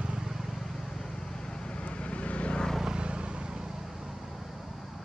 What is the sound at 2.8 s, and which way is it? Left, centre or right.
Vehicle, right.